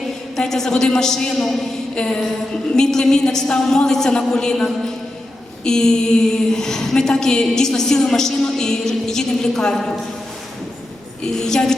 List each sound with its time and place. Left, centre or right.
0.3 s a woman's voice: centre
2.0 s a sound: centre
2.7 s a woman's voice: centre
11.3 s a woman's voice: centre